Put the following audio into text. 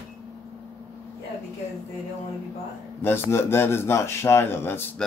Yeah, because they don't want to be bothered. That is not shy though. That's